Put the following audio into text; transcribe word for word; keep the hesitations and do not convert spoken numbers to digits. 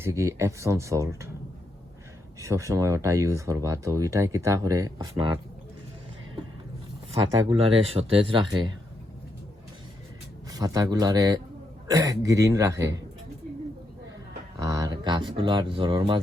কি Epsom salt, সবসময় ওটা ইউজ করবা। তো এটাই কিতা করে, আপনার পাতাগুলারে সতেজ রাখে, পাতাগুলারে গ্রিন রাখে, আর গাছগুলার জ্বরের মাঝে।